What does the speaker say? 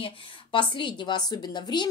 Последнего особенно времени.